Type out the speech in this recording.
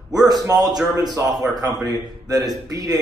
We're a small German software company that is beating